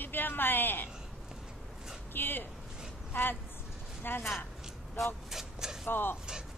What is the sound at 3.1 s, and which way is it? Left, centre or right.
Speech, left.